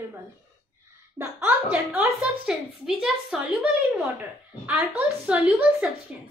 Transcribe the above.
The object or substance which are soluble in water are called soluble substance.